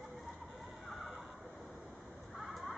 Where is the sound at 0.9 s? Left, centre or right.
Centre.